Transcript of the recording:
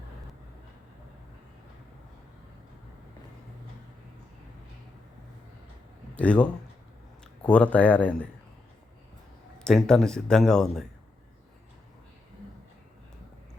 ఇదిగో కూర తయారైంది, తినటానికి సిద్ధంగా ఉంది.